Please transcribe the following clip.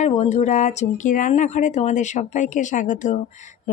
বন্ধুরা, চুমকি রান্নাঘরে তোমাদের সবাইকে স্বাগত।